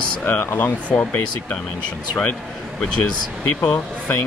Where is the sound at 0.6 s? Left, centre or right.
Left.